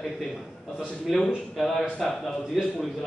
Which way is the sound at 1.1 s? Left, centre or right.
Centre.